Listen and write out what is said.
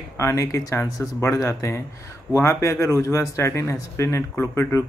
आने के चांसेस बढ़ जाते हैं। वहाँ पे अगर रोजुवास्टैटिन, एस्पिरिन एंड।